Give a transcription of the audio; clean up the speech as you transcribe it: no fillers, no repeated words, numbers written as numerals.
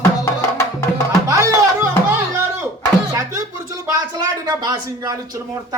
అబ్బాయి గారు, అమ్మాయి గారు, సతీ పురుషులు బాసలాడిన బాసింగాలు ఇచ్చిన ముహూర్తం.